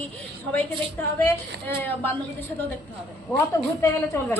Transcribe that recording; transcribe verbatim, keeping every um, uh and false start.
সবাইকে দেখতে হবে, বান্ধবীদের সাথেও দেখতে হবে। অত ঘুরতে গেলে চলবে।